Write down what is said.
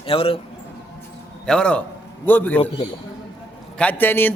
ఎవరు? ఎవరో? గోపికలు. కాత్యాయని.